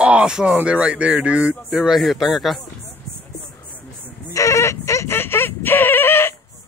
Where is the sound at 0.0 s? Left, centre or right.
Centre.